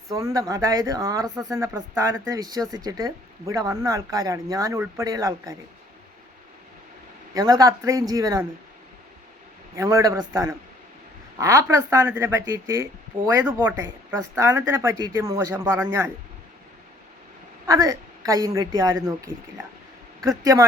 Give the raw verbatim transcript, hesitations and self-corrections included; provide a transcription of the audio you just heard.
സ്വന്തം, അതായത് R S S എന്ന പ്രസ്ഥാനത്തിനെ വിശ്വസിച്ചിട്ട് ഇവിടെ വന്ന ആൾക്കാരാണ് ഞാൻ ഉൾപ്പെടെയുള്ള ആൾക്കാർ. ഞങ്ങൾക്ക് അത്രയും ജീവനാണ് ഞങ്ങളുടെ പ്രസ്ഥാനം. ആ പ്രസ്ഥാനത്തിനെ പറ്റിയിട്ട് പോയത് പോട്ടെ, പ്രസ്ഥാനത്തിനെ പറ്റിയിട്ട് മോശം പറഞ്ഞാൽ അത് കയ്യും കെട്ടി ആരും നോക്കിയിരിക്കില്ല. കൃത്യമായി.